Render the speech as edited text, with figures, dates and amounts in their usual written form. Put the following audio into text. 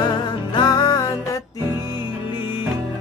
Nananatili.